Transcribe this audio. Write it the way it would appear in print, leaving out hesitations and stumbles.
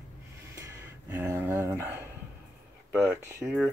And then back here.